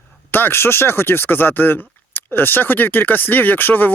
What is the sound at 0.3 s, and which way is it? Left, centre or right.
Speech, left.